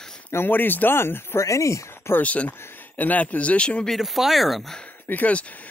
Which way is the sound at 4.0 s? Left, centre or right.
Centre.